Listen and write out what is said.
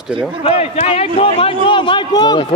Hai, hai, hai cum, hai cum, hai cum!